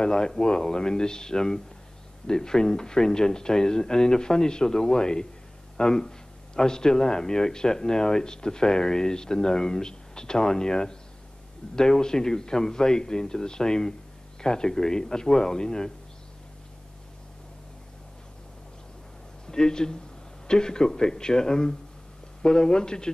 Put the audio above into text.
Twilight world. I mean, this the fringe entertainers, and in a funny sort of way, I still am, you know, except now it's the fairies, the gnomes, Titania. They all seem to come vaguely into the same category as well, you know. It's a difficult picture. What I wanted to